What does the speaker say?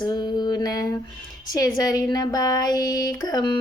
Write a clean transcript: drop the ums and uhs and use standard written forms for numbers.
शेजारीन बाई.